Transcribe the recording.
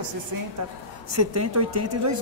60, 70, 80 e 2000.